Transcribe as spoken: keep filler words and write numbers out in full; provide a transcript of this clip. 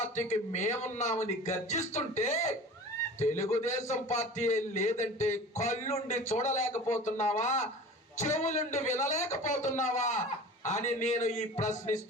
పార్టీకి మేమున్నామని గర్జిస్తుంటే తెలుగుదేశం పార్టీ లేదంటే కళ్ళుండి చూడలేకపోతున్నావా, చెవులుండి వినలేకపోతున్నావా అని నేను ఈ ప్రశ్నిస్తు.